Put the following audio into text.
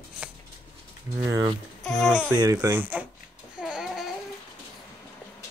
Yeah, I don't see anything.